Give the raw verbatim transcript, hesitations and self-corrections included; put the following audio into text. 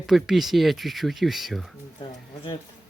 Попісяє чуть-чуть, і все. Да, вже.